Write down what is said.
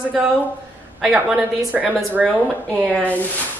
Ago, I got one of these for Emma's room, and